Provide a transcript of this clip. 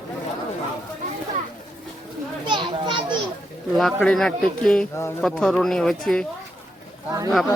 લાકડીના ટીકી પથ્થરોની વચ્ચે. આ.